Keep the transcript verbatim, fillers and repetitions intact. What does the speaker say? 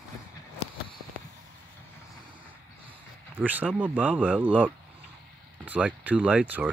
There's some above it. Look, it's like two light sources.